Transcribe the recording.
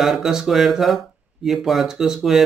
4 का स्क्वायर था, ये 5 का स्क्वायर।